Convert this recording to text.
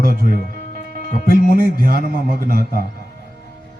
જોયો. કપિલ મુનિ ધ્યાનમાં મગ્ન હતા.